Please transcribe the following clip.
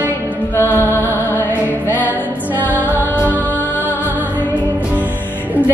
My Valentine.